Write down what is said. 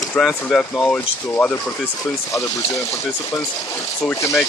To transfer that knowledge to other participants, other Brazilian participants, so we can make